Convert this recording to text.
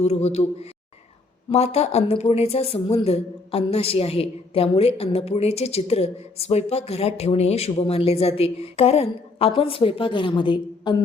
दूर होतो. माता अन्नपूर्णेचा संबंध अन्नाशी आहे, त्यामुळे अन्नपूर्णेचे चित्र स्वयंपाकघरात ठेवणे शुभ मानले जाते. कारण आपण स्वयंपाकघरामध्ये अन्न.